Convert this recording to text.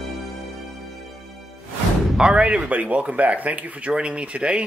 All right, everybody, welcome back. Thank you for joining me today.